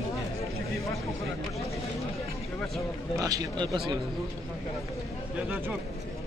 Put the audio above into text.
Πახში, πας.